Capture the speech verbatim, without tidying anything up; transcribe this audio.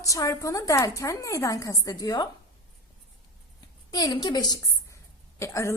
Çarpanı derken neyden kastediyor? Diyelim ki beş x. E, aralarında